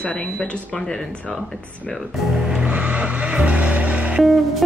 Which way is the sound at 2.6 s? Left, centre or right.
Right.